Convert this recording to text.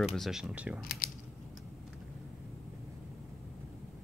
Position 2.